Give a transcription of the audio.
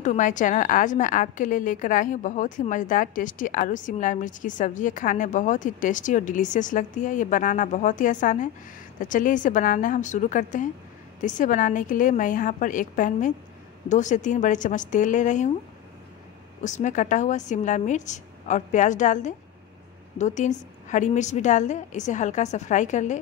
To my channel. आज मैं आपके लिए लेकर आई हूँ बहुत ही मज़ेदार टेस्टी आलू शिमला मिर्च की सब्ज़ी। ये खाने बहुत ही टेस्टी और डिलीशियस लगती है। ये बनाना बहुत ही आसान है। तो चलिए इसे बनाना हम शुरू करते हैं। तो इसे बनाने के लिए मैं यहाँ पर एक पैन में 2 से 3 बड़े चम्मच तेल ले रही हूँ। उसमें कटा हुआ शिमला मिर्च और प्याज डाल दें, 2-3 हरी मिर्च भी डाल दें। इसे हल्का सा फ्राई कर ले।